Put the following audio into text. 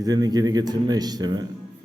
Gideni geri getirme işlemi.